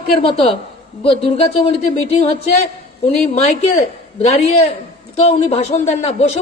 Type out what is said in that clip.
মতো দুর্গা চৌমুহনীতে মিটিং হচ্ছে, উনি মাইকে দাঁড়িয়ে তো উনি ভাষণ দেন না, বসে।